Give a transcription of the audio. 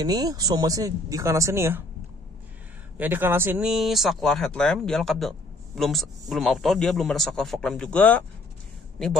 Ini semua sih di kanan sini ya. Ya di kanan sini saklar headlamp, dia lengkap, belum auto, dia belum ada saklar fog lamp juga. Ini buat